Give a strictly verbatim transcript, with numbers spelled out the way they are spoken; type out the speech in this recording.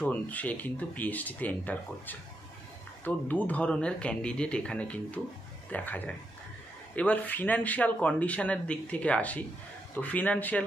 সে কিন্তু পিএইচডিতে এন্টার করছে। তো দু ধরনের ক্যান্ডিডেট এখানে কিন্তু দেখা যায়। এবার ফিনান্সিয়াল কন্ডিশনের দিক থেকে আসি, তো ফিনান্সিয়াল।